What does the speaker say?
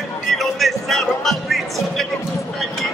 Tiro Messaro Maurizio.